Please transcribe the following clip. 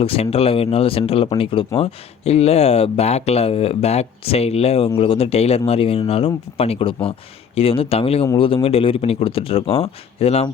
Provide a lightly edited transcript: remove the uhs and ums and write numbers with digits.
உங்களுக்கு சென்டரில் வேணுனாலும் சென்டரில் பண்ணி கொடுப்போம். இல்லை பேக் சைடில் உங்களுக்கு வந்து டெய்லர் மாதிரி வேணும்னாலும் பண்ணி கொடுப்போம். இது வந்து தமிழகம் முழுவதுமே டெலிவரி பண்ணி கொடுத்துட்ருக்கோம். இதெல்லாம்.